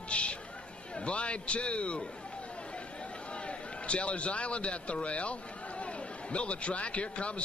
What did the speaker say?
By 2. Taylor's Island at the rail. Middle of the track, here comes